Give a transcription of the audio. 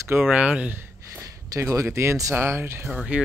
Let's go around and take a look at the inside, or hear